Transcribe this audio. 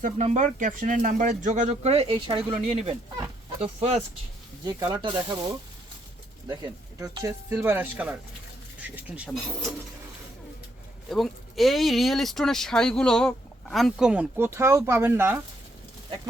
WhatsApp number, ক্যাপশনের নাম্বারে যোগাযোগ করে এই শাড়িগুলো নিয়ে নেবেন। তো ফার্স্ট যে কালারটা দেখাবো, দেখেন, এটা হচ্ছে silver ash colour, স্টোনের সামনে। এবং এই রিয়েল স্টোনের শাড়িগুলো আনকমন, কোথাও পাবেন না।